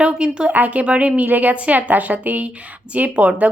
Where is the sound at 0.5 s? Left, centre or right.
Right.